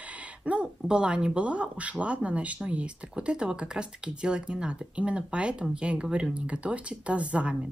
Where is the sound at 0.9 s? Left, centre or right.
Right.